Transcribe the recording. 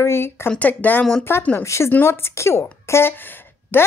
Can take Diamond Platnumz. She's not secure, okay?